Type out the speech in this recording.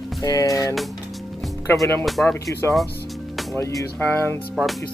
And cover them with barbecue sauce. I'm going to use Heinz barbecue.